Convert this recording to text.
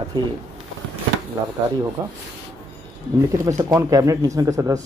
काफ़ी लाभकारी होगा। निम्नलिखित में से कौन कैबिनेट मिशन के सदस्य?